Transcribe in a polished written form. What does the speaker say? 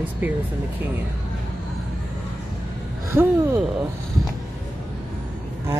Pears in the can. I